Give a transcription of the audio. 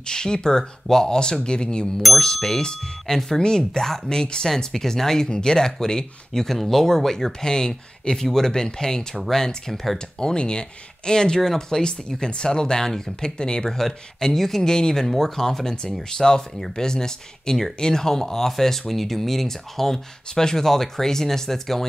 Cheaper while also giving you more space. And for me, that makes sense because now you can get equity, you can lower what you're paying if you would have been paying to rent compared to owning it, and you're in a place that you can settle down, you can pick the neighborhood, and you can gain even more confidence in yourself, in your business, in your in-home office, when you do meetings at home, especially with all the craziness that's going